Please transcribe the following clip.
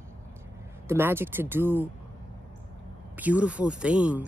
The magic to do beautiful things.